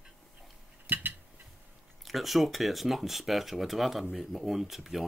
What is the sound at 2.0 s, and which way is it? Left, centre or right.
Speech, centre.